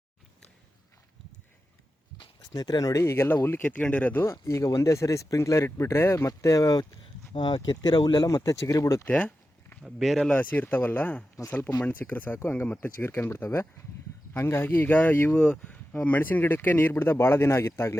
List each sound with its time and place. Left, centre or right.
2.5 s speech: left
3.0 s speech: left
4.3 s speech: left
7.3 s speech: left
7.8 s speech: left
9.0 s a sound: centre
9.8 s speech: centre
10.2 s speech: centre
12.6 s speech: centre
13.0 s speech: left
15.4 s speech: centre
15.6 s speech: left